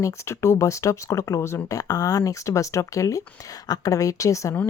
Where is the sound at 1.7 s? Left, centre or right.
Left.